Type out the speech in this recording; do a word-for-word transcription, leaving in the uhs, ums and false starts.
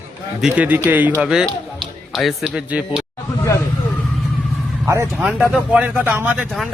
দিকে দিকে এইভাবে আইএসএফ এর যে আরে ঝান্ডা তো পরের কথা, আমাদের ঝান্ডা।